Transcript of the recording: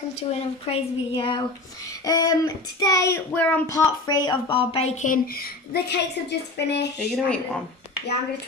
Welcome to another crazy video. Today we're on part 3 of our baking. The cakes have just finished. Are you going to eat one? Yeah, I'm going to.